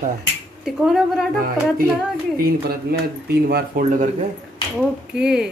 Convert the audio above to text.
तिकोना पराठा परत लगा के, 3 परत में 3 बार फोल्ड करके। ओके।